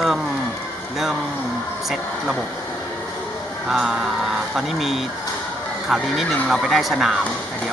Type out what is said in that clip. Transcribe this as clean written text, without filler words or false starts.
เริ่มเซตระบบ ตอนนี้มี ข่าวดีนิดนึงเราไปได้สนามแต่เดี๋ยว